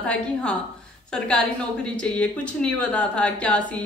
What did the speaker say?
था कि हाँ सरकारी नौकरी चाहिए, कुछ नहीं पता था क्या सी।